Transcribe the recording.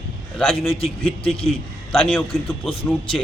রাজনৈতিক ভিত্তি কী, তা নিয়েও কিন্তু প্রশ্ন উঠছে।